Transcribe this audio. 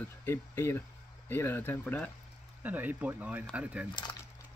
8 out of 10 for that, and an 8.9 out of 10.